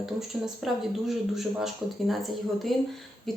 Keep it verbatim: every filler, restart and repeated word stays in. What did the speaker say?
Тому що насправді дуже-дуже важко дванадцять годин.